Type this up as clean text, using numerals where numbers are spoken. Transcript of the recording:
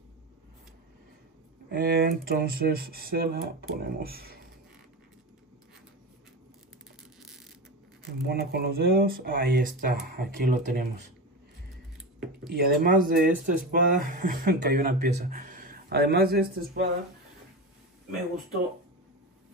Entonces se la ponemos buena con los dedos. Ahí está, aquí lo tenemos. Y además de esta espada, cayó una pieza. Además de esta espada, me gustó.